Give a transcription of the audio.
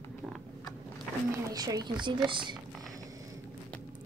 Let me make sure you can see this.